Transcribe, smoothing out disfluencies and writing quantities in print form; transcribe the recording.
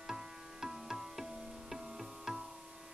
(no speech)